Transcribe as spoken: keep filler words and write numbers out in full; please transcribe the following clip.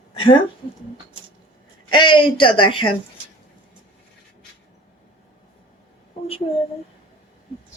হ্যাঁ, এইটা দেখেন।